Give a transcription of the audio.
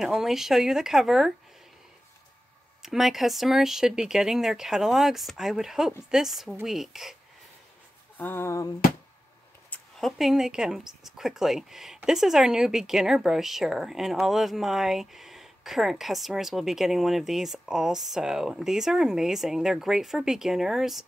Only show you the cover. My customers should be getting their catalogs, I would hope this week. Hoping they come quickly. This is our new beginner brochure, and all of my current customers will be getting one of these also. These are amazing. They're great for beginners.